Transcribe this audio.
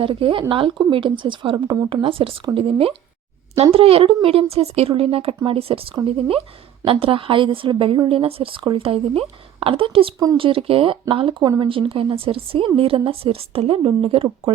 ಜಾರಿಗೆ 4 medium size form ಟೊಮೊಟೊನ ಸೇರಿಸ್ಕೊಂಡಿದ್ದೀನಿ. ನಂತರ 2 medium size ಈರುಳ್ಳಿನ ಕಟ್ ಮಾಡಿ ಸೇರಿಸ್ಕೊಂಡಿದ್ದೀನಿ. ನಂತರ 5 ಎಸಳು ಬೆಳ್ಳುಳ್ಳಿನ ಸೇರಿಸ್ಕೊಳ್ತಾ ಇದ್ದೀನಿ. ಅರ್ಧ ಟೀ ಸ್ಪೂನ್ ಜೀರಿಗೆ, 4 ಒಣಮೆಣಸಿನ್ಕಾಯಿನ ಸೇರಿಸಿ ನೀರನ್ನು ಸೇರಿಸ್ದಲ್ಲೇ ನುಣ್ಣಗೆ ರುಬ್ಕೊಳ್ತಾ.